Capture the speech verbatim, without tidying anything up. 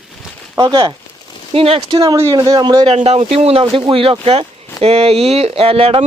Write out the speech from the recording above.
Okay, ഇനി next നമ്മൾ ചെയ്യുന്നത്, നമ്മൾ രണ്ടാമത്തെയും മൂന്നാമത്തെയും കുഴിയിലൊക്കെ ഏ, ഈ ഇലയുടെ.